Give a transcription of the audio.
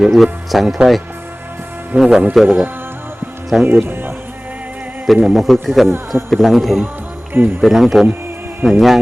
อุดสังพลอย เมื่อก่อนมันเจอบอกว่า สังอุด เป็นอัมพฤกษ์คือกัน เป็นหลังผม เป็นหลังผม ย่าง